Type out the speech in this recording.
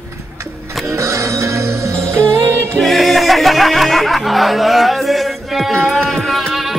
Baby, I love.